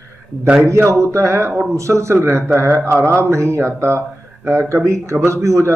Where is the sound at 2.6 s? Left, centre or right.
Right.